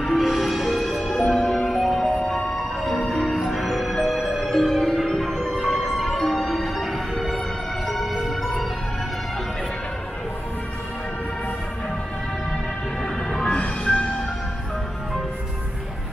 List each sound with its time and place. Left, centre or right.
0.0 s music: centre
2.0 s music: centre
13.0 s music: centre
13.5 s music: left